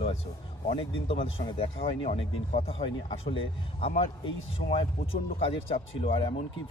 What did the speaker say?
আছো। অনেক দিন তোমাদের সঙ্গে দেখা হয়নি, অনেক দিন কথা হয়নি। আসলে আমার এই সময় প্রচণ্ড কাজের চাপ ছিল, আর এমনকি